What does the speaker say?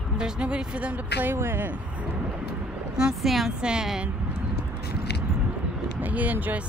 There's nobody for them to play with. Huh, Samson? But he enjoys.